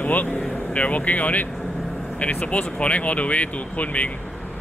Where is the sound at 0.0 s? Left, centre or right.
Left.